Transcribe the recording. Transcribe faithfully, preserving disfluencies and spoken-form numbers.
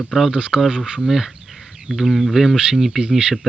Правда, скажу, що ми вимушені пізніше.